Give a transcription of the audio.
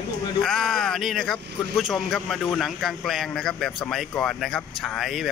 นี่นะครับคุณผู้ชมครับมาดูหนังกลางแปลงนะครับ แบบสมัยก่อนนะครับ ฉายแบบ